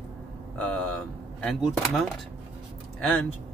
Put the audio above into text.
angled mount, and